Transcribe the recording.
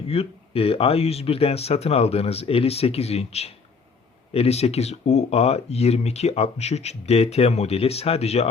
A101'den satın aldığınız 58 inç 58 UA 2263 DT modeli sadece.